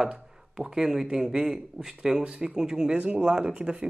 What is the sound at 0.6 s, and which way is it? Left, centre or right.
Speech, centre.